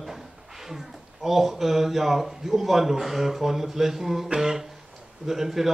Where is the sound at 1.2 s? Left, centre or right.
Centre.